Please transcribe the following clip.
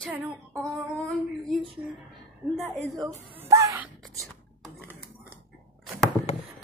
Channel on YouTube. And that is a fact.